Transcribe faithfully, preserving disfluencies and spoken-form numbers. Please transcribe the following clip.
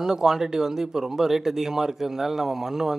மண் குவான்டிட்டி வந்து இப்போ ரொம்ப ரேட் அதிகமாக இருக்கிறதுனால நம்ம மண் வந்து.